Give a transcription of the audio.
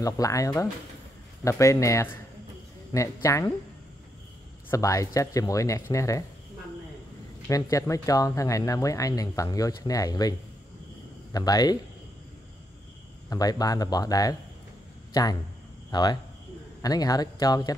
ឡុកឡាក់អញ្ចឹងទៅដល់ពេលអ្នកចាញ់សប្បាយចិត្តជាមួយអ្នកឈ្នះទេមានចិត្តមួយចងថាថ្ងៃណាមួយអញនឹងប្រឹងយកឈ្នះឯងវិញដើម្បីបានរបស់ដែលចាញ់ហើយអានេះគេហៅថាចងចិត្ត។